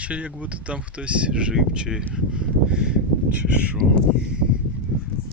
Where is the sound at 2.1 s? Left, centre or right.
Right.